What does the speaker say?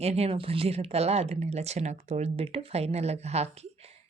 ಏನೇನೋ ಬಂದಿರುತ್ತಲ್ಲ, ಅದನ್ನೆಲ್ಲ ಚೆನ್ನಾಗಿ ತೊಳೆದ್ಬಿಟ್ಟು ಫೈನಲಾಗಿ ಹಾಕಿ.